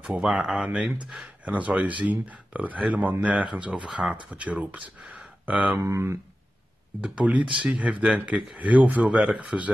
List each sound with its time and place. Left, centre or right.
0.0 s speech: centre
5.8 s speech: right
7.0 s speech: centre